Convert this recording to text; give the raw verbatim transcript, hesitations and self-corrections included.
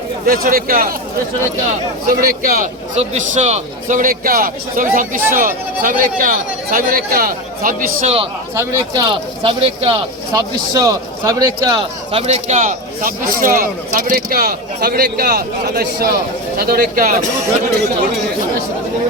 দেড়শো রেখা, দেড়শো রেখা, চব্বিশ রেখা, চব্বিশশো, চব্বিশ রেখা, চব্বিশ, ছাব্বিশশো, ছাব্বিশ রেখা, ছাব্বিশ রেখা, ছাব্বিশশো, ছাব্বিশ রেখা, ছাব্বিশ রেখা, ছাব্বিশশো, ছাব্বিশ রেখা, ছাব্বিশ রেখা, ছাব্বিশশো, ছাব্বিশ রেখা, ছাব্বিশ রেখা, সাতাশশো, সাতাশ রেখা, সাতাশশো।